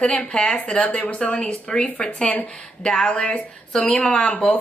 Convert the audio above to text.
Couldn't pass it up. They were selling these 3 for $10. So me and my mom both